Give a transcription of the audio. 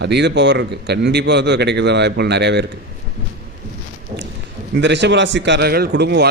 அதீத பவர் இருக்குது. கண்டிப்பாக வந்து கிடைக்கிறதுக்கான வாய்ப்புகள் நிறையாவே இருக்குது. இந்த ரிஷபராசிக்காரர்கள் குடும்ப